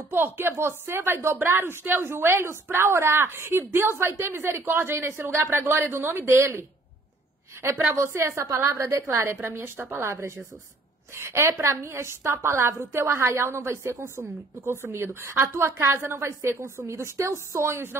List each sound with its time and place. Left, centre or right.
0.1 s a woman's voice: right
7.6 s a woman's voice: right
7.9 s a woman's voice: right